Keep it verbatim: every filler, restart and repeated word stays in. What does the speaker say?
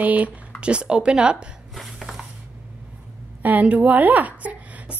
They just open up and voila.